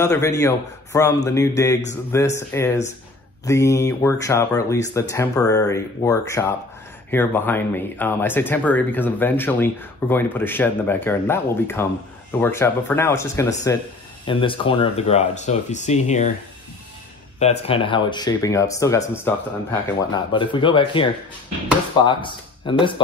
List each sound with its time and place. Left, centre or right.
0.0 s speech: centre
17.4 s speech: centre